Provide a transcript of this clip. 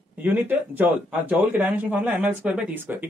Unit joule. ఆ joule కి dimension formula ML square by T square.